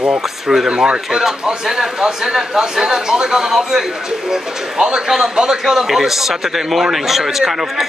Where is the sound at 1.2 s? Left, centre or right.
Centre.